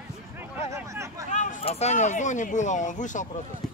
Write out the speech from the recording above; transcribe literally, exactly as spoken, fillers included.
Касание в зоне было, он вышел просто.